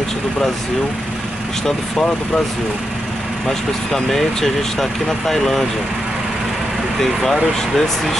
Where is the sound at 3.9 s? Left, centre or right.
Centre.